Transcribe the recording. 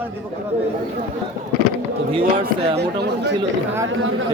তো ভিউয়ার্স, মোটামুটি ছিল।